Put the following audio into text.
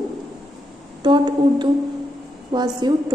Taught Urdu? Was you?